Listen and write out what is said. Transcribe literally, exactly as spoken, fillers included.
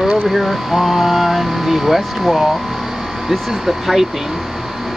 We're over here on the west wall. This is the piping.